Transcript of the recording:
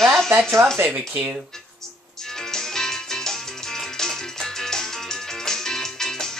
Right back to our favorite queue.